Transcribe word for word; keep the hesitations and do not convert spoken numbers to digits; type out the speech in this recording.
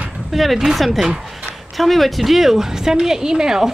We gotta do something. Tell me what to do. Send me an email.